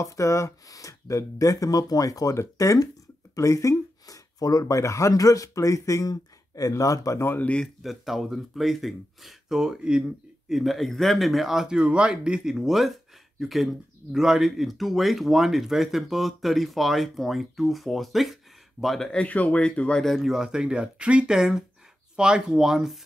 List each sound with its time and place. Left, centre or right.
0.0 s speech: left
3.3 s speech: left
6.7 s speech: left
7.6 s speech: centre
10.5 s speech: centre
19.2 s speech: left
20.0 s speech: centre
20.3 s speech: centre